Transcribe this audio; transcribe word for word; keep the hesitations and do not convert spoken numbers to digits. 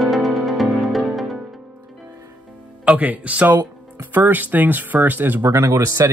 Okay, so first things first is we're gonna go to settings.